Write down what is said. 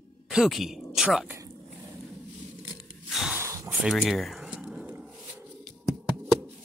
Kooky truck. My favorite here.